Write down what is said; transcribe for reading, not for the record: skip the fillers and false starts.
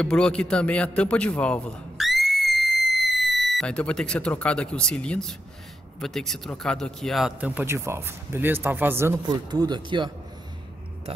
Quebrou aqui também a tampa de válvula. Tá, então vai ter que ser trocado aqui o cilindro. Vai ter que ser trocado aqui a tampa de válvula. Beleza? Tá vazando por tudo aqui, ó. Tá.